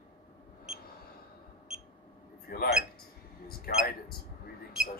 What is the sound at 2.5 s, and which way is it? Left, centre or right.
Speech, left.